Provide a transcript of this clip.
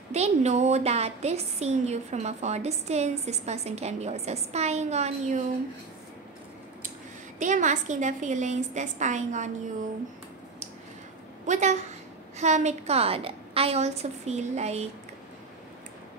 They know that they're seeing you from a far distance. This person can be also spying on you. They are masking their feelings. They're spying on you. With a Hermit card, I also feel like